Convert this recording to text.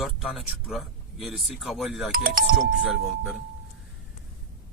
4 tane çupra. Gerisi kabalidaki, hepsi çok güzel balıkların.